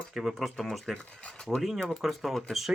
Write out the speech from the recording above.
Ви просто можете як гоління використовувати.